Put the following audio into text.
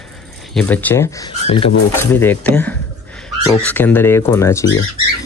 ये बच्चे हैं, इनका बॉक्स भी देखते हैं, बॉक्स के अंदर एक होना चाहिए।